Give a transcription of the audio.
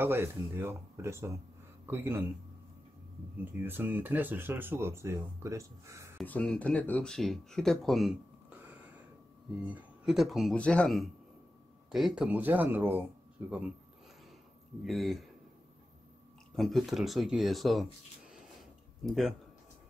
박아야 된대요. 그래서 거기는 유선 인터넷을 쓸 수가 없어요. 그래서 유선 인터넷 없이 휴대폰 무제한, 데이터 무제한으로 지금 이 컴퓨터를 쓰기 위해서 이제.